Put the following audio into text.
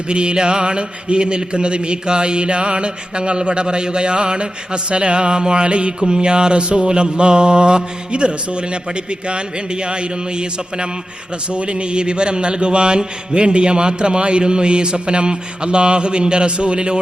ജിബ്രീലാണ്, ഈ നിൽക്കുന്നത് മീകായിലാണ്. ഞങ്ങൾ ഇവിടെ പറയുകയാണ്, അസ്സലാമു അലൈക്കും യാ റസൂലല്ലാഹ്. ഇത് റസൂലിനെ പഠിപ്പിക്കാൻ വേണ്ടിയായിരുന്നു ഈ സ്വപ്നം. റസൂലിന് ഈ വിവരം നൽകുവാൻ വേണ്ടിയ മാത്രമായിരുന്നു ഈ സ്വപ്നം. അള്ളാഹുവിന്റെ റസൂലിലൂടെ.